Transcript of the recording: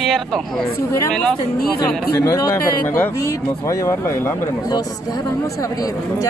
Pues, si hubiéramos tenido aquí si no es la enfermedad, nos va a llevar el hambre nosotros. Ya vamos a abrir. Ya.